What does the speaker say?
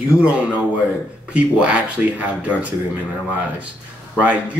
You don't know what people actually have done to them in their lives, right?